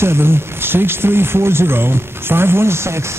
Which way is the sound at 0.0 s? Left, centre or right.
Right.